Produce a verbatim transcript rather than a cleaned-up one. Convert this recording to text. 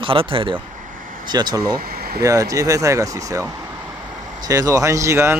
갈아타야 돼요. 지하철로. 그래야지 회사에 갈 수 있어요. 최소 한 시간.